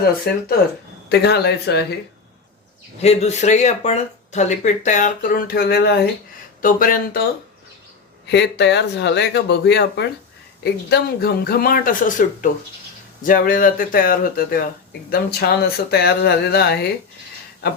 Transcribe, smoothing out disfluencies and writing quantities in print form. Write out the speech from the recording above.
असेल तर ते घालायचं आहे. हे दुसरंही आपण थालीपीठ तयार करून ठेवलेलं आहे. तोपर्यंत हे तयार झालं आहे का बघूया आपण. एकदम घमघमाट असं सुटतो ज्या वेळेला ते तयार होतं तेव्हा. एकदम छान असं तयार झालेलं आहे.